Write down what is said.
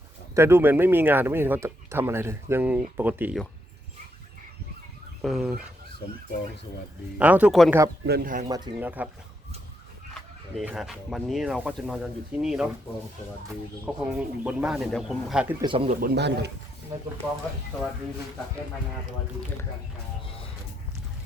แต่ดูเหมือนไม่มีงานไม่เห็นเขาทำอะไรเลย ยังปกติอยู่ เออ สมปองสวัสดี เอาทุกคนครับเดินทางมาถึงแล้วครับ นี่ฮะวันนี้เราก็จะนอนกันอยู่ที่นี่เนาะ สมปองสวัสดีลุง เขาคงอยู่บนบ้านเนี่ยเดี๋ยวผมพาขึ้นไปสำรวจบนบ้านก่อน แม่สมปองก็สวัสดีลุงศักดิ์แก้มานาสวัสดีเช่นกันครับ